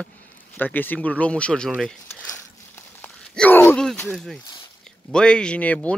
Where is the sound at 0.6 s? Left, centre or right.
Left; by 2.0 s centre.